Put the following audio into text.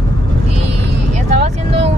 Y estaba haciendo